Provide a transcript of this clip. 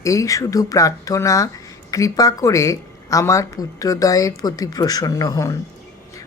এই শুধু প্রার্থনা, কৃপা করে আমার পুত্রদ্বয়ের প্রতি প্রসন্ন হন।